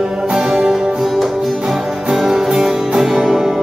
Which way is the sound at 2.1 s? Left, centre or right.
Centre.